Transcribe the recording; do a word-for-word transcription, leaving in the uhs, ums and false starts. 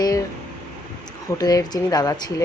হোটেলের যিনি দাদা ছিলেন।